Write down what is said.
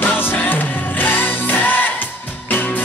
Ręce.